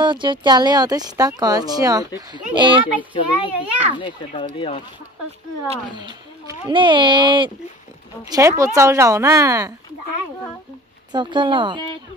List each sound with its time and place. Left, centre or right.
0.0 s speech: centre
3.4 s a child's voice: centre
5.9 s speech: centre
11.1 s speech: centre